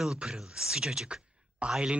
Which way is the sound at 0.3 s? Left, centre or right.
Centre.